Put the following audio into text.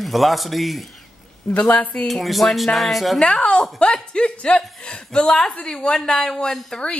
Velocity. Velocity 19. No, what you just Velocity 1913.